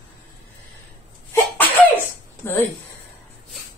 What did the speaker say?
Ai.